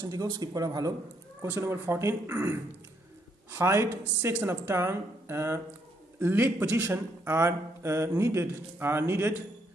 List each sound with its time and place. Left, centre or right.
0.0 s speech: right
1.4 s speech: right
3.5 s a man's voice: right